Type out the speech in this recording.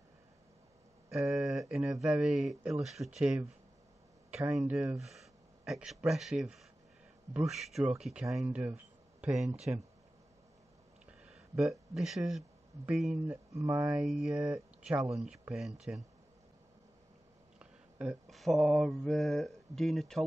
In a very illustrative, kind of expressive, brushstrokey kind of painting. But this has been my challenge painting for Dina.